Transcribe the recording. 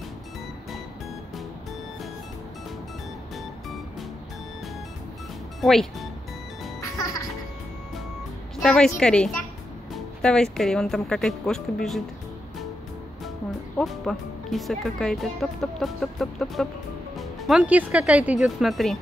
Ой. Вставай скорей. Вставай скорей. Вон там какая-то кошка бежит. Вон, опа, киса какая-то. Топ-топ-топ-топ-топ-топ-топ. Вон киса какая-то идет, смотри.